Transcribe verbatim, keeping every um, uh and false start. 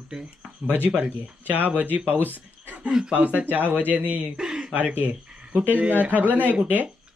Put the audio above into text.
Bhaji party आहे. चहा भजी, पाऊस, पावसात चहा भजी आणि पार्टी आहे. कुठे ठरलं नाही कुठे.